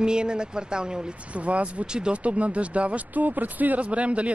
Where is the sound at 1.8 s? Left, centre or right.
Right.